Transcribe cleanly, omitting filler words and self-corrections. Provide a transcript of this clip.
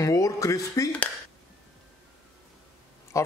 More crispy.